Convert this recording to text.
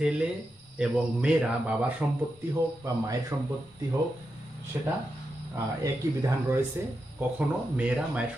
ছেলে এবং মেয়েরা বাবার সম্পত্তি হোক বা মায়ের সম্পত্তি হোক, সেটা একই বিধান রয়েছে। কখনো মেয়েরা মায়ের